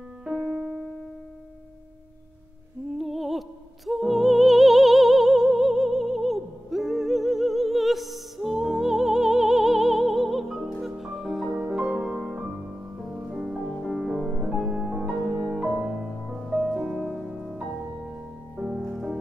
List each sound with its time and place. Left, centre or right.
0.2 s music: centre
3.0 s music: centre
11.5 s music: right
18.8 s music: centre